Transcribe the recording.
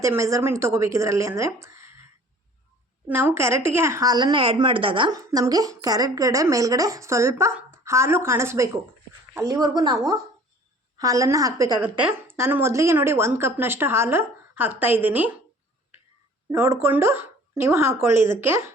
ಮತ್ತು ಮೆಜರ್ಮೆಂಟ್ ತೊಗೋಬೇಕಿದ್ರಲ್ಲಿ ಅಂದರೆ, ನಾವು ಕ್ಯಾರೆಟಿಗೆ ಹಾಲನ್ನು ಆ್ಯಡ್ ಮಾಡಿದಾಗ ನಮಗೆ ಕ್ಯಾರೆಟ್ ಗಡೆ ಮೇಲ್ಗಡೆ ಸ್ವಲ್ಪ ಹಾಲು ಕಾಣಿಸ್ಬೇಕು. ಅಲ್ಲಿವರೆಗೂ ನಾವು ಹಾಲನ್ನು ಹಾಕಬೇಕಾಗತ್ತೆ. ನಾನು ಮೊದಲಿಗೆ ನೋಡಿ 1 ಕಪ್ನಷ್ಟು ಹಾಲು ಹಾಕ್ತಾಯಿದ್ದೀನಿ. ನೋಡಿಕೊಂಡು ನೀವು ಹಾಕ್ಕೊಳ್ಳಿ ಇದಕ್ಕೆ.